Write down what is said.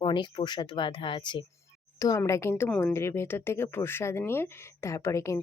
অনেক প্রসাদ বাঁধা আছে। তো আমরা কিন্তু মন্দিরের ভেতর থেকে প্রসাদ নিয়ে তারপরে কিন্তু।